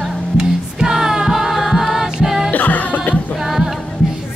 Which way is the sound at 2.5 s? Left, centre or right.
Left.